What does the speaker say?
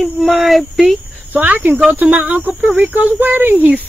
My beak so I can go to my Uncle Perico's wedding, he